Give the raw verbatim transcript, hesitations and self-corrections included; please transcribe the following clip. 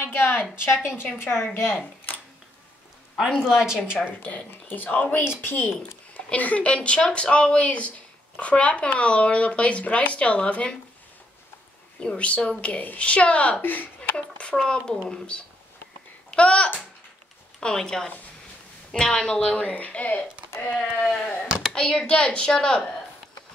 My God, Chuck and Chimchar are dead. I'm glad Chimchar's dead. He's always peeing. And, and Chuck's always crapping all over the place, but I still love him. You are so gay. Shut up! I have problems. Ah! Oh my God. Now I'm a loner. Uh, uh, Oh, you're dead. Shut up.